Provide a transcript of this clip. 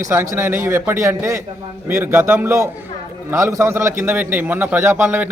Sanction అయినాయి. ఇవి ఎప్పటి అంటే మీరు గతంలో 4 సంవత్సరాల కింద పెట్టినాయి, మొన్న ప్రజాపాలన పెట్టిన.